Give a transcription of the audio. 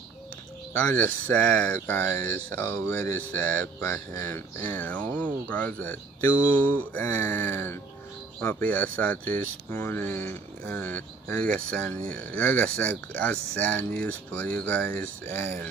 That was just sad, guys. Oh, really sad for him. And oh, guys, I do and I'll be outside this morning. And I got sad news for you guys. And.